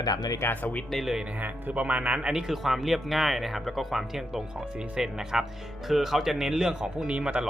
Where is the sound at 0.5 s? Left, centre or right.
Left.